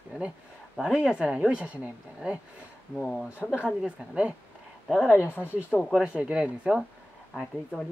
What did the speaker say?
けどね。悪い奴らは容赦しないみたいなね。もうそんな感じですからね。だから優しい人を怒らしちゃいけないんですよ。あえていつも。